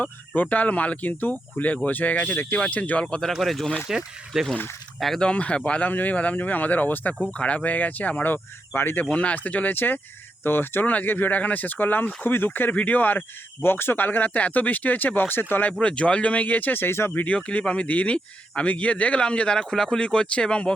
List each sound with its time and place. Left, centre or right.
0.0 s speech: left
2.6 s speech: left
3.3 s speech: centre
3.9 s speech: centre
5.2 s a man's voice: left
5.9 s a man's voice: left
8.3 s speech: left
9.1 s speech: left
15.8 s speech: left
17.3 s a man's voice: left